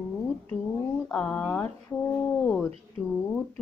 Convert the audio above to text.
2 2 are 4, 2.